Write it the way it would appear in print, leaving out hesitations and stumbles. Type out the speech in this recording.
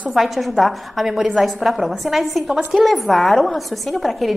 Vai te ajudar a memorizar isso para a prova. Sinais e sintomas que levaram o raciocínio para aquele